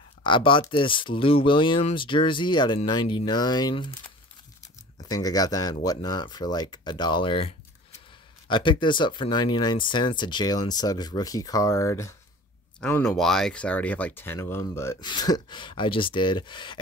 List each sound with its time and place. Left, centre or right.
0.2 s speech: centre
4.9 s speech: centre